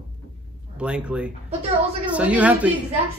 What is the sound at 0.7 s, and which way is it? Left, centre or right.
Speech, centre.